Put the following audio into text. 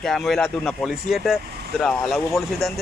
කෑම වේලක් දුන්නා පොලිසියට. ඒතර අලව්ව පොලිසියට දැන්.